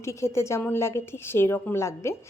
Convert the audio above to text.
রুটি খেতে যেমন লাগে ঠিক সেই রকম লাগবে।